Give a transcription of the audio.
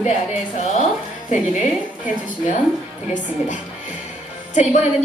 무대 아래에서 대기를 해주시면 되겠습니다. 자, 이번에는.